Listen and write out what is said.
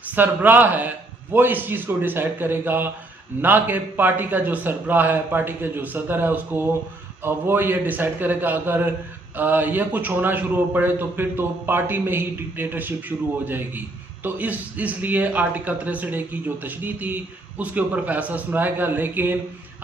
सरबराह है वो इस चीज़ को डिसाइड करेगा, ना कि पार्टी का जो सरबराह है, पार्टी के जो सदर है उसको वो ये डिसाइड करेगा। अगर ये कुछ होना शुरू हो पड़े तो फिर तो पार्टी में ही डिक्टेटरशिप शुरू हो जाएगी। तो इसलिए आर्टिकल 63 की जो तशरीह थी उसके ऊपर फैसला सुनाया गया। लेकिन